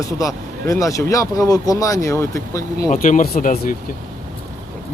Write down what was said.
Сюди. Він почав, я при виконанні, я говорю, так, ну, А той Мерседес звідки?